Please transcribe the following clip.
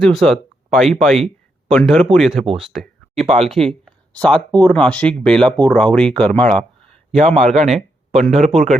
दिवसात पायी पायी पंढरपूर येथे पोहोचते. ही पालखी सातपूर, नाशिक, बेलापूर, राहुरी, करमाळा या मार्गाने पंढरपूरकडे.